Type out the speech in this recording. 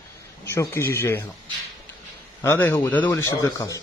شوف كي يجي جاي هنا، هذا يهود، هذا هو اللي chef de casse.